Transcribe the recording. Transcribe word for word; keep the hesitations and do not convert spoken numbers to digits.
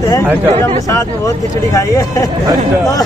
अच्छा। हमने साथ में बहुत खिचड़ी खाई है। अच्छा।